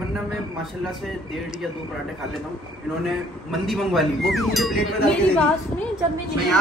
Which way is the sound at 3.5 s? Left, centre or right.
Centre.